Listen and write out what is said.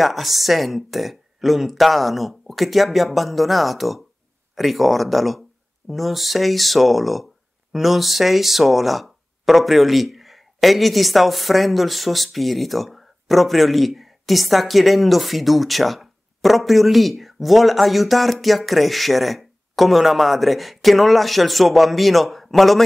Assente, lontano o che ti abbia abbandonato, ricordalo, non sei solo, non sei sola. Proprio lì, Egli ti sta offrendo il suo spirito, proprio lì ti sta chiedendo fiducia, proprio lì vuol aiutarti a crescere, come una madre che non lascia il suo bambino ma lo mette